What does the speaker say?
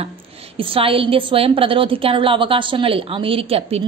ഇസ്രായേലിന്റെ സ്വയം പ്രതിരോധിക്കാനുള്ള അവകാശങ്ങളിൽ അമേരിക്ക.